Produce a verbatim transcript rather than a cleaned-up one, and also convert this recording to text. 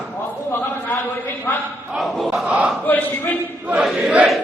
ของผู้บังคับบัญชาโดยเคร่งครัด ของผู้ ด้วยชีวิต ด้วยชีวิต